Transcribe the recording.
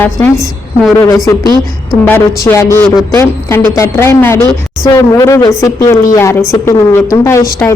Friends, ಮೂರು recipe ತುಂಬ ರುಚಿಯಾಗಿ ಇರುತ್ತೆ, ಖಂಡಿತ ಟ್ರೈ ಮಾಡಿ. ಸೊ ಮೂರು ರೆಸಿಪಿಯಲ್ಲಿ ಆ ರೆಸಿಪಿ ನಿಮಗೆ ತುಂಬ ಇಷ್ಟ.